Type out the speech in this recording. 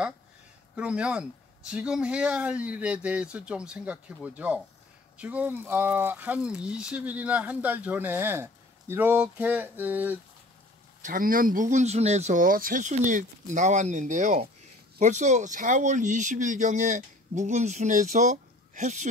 그러면 지금 해야 할 일에 대해서 좀 생각해 보죠. 지금 한 20일이나 한 달 전에 이렇게 작년 묵은순에서 새순이 나왔는데요. 벌써 4월 20일경에 묵은순에서